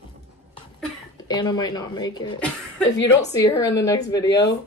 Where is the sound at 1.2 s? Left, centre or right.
Centre.